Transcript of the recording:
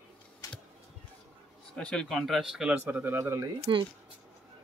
Special contrast colours ಬರುತ್ತಲ್ಲ ಅದರಲ್ಲಿ.